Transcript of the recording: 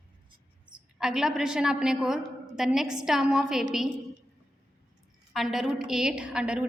اگلا پرشن اپنے کول، the next term of AP under root 8 under root.